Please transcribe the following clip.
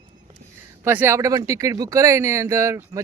પછી આપણે પણ ટિકિટ બુક કરાવીને અંદર.